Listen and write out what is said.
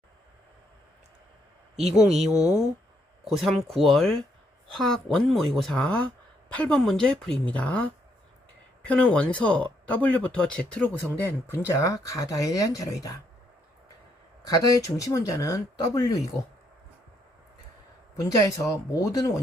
2025 고3 9월 화학 원모의고사 8번 문제 풀이입니다. 표는 원소 W부터 Z로 구성된 분자 가다에 대한 자료이다. 가다의 중심 원자는 W이고 분자에서 모든